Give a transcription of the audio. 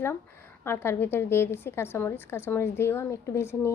আর তার ভিতরে দিয়ে দিচ্ছি কাঁচামরিচ। কাঁচামরিচ দিয়েও আমি একটু ভেজে নিয়ে।